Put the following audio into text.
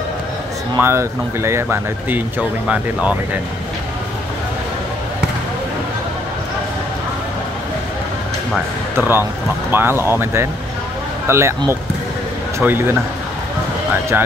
ស្មើក្នុងពីលេហើយបាទនៅទាញចូលវិញបានទៀតល្អមែនទែនបាទត្រង់ថ្នាក់ក្បាលល្អមែនទែនតម្លាក់មុខឈុយលឿនណាស់បាទចៅ។